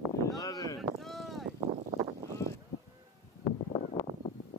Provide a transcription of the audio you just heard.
11.